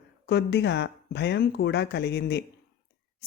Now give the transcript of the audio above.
కొద్దిగా భయం కూడా కలిగింది.